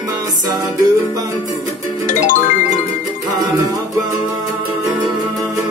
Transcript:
Masa depanku yang penuh harapan.